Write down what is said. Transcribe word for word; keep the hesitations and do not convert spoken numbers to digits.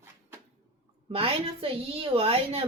마이너스 이와이는.